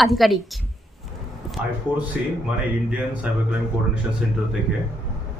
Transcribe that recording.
আধিকারিক। I4C মানে Indian cyber crime coordination centre থেকে।